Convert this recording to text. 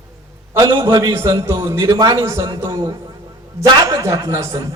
અનુભવી સંતો, નિર્માણી સંતો, જાત જાતના સંતો.